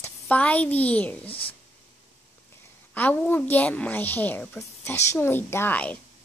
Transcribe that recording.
5 years, I will get my hair professionally dyed.